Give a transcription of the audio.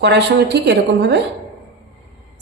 কড়াইয়ের সঙ্গে ঠিক এরকমভাবে।